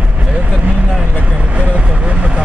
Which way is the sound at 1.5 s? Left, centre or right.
Right.